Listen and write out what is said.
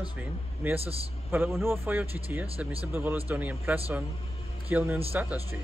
Vin. Mi estas por la unua fojo ĉi tie, sed mi simple volas doni impreson kiel nun statas ĝi.